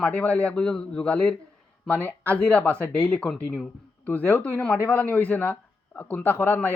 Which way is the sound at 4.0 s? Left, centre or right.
Left.